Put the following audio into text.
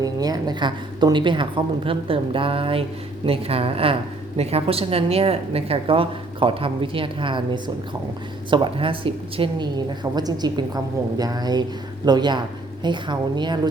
อย่างเงี้ยนะคะ ตรงนี้ไปหาข้อมูลเพิ่มเติมได้นะคะนะคะเพราะฉะนั้นเนี่ยนะคะก็ขอทำวิทยาทานในส่วนของสวัสดิ์50 เช่นนี้นะคะว่าจริงๆเป็นความห่วงใย เราอยากให้เขาเนี่ยรู้